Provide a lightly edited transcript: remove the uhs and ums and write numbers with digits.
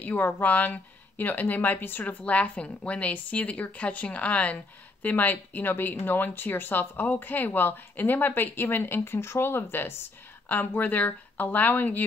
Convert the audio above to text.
You are wrong, you know, and they might be sort of laughing when they see that you're catching on. They might, you know, be knowing to yourself, okay, well, and they might be even in control of this, where they're allowing you.